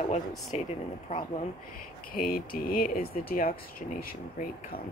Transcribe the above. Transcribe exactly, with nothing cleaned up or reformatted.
Wasn't stated in the problem. K D is the deoxygenation rate constant.